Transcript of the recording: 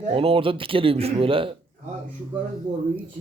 Onu orada dikeliyormuş böyle. Ha şu karın borunun içinde.